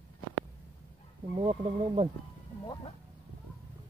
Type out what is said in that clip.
Muwak na mo ban. Muwak na.